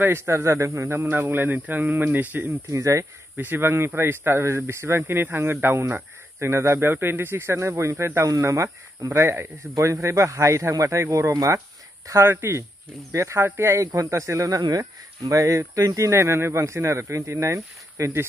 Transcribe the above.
Start जादों। नोंथांमोना बुंलाय नोंथांमोननिथिंजाय बेसेबांनिफ्राय स्टार्ट, बेसेबांखिनि थाङो डाउना? जोंना दा बेयाव 26आनो बयनिफ्राय डाउन नामा। ओमफ्राय बयनिफ्रायबो हाइ थांबाथाय गरमा 30, बे 30आ 1 घन्टासोल' नाङो। ओमफ्राय 29आनो बांसिन आरो 29 20।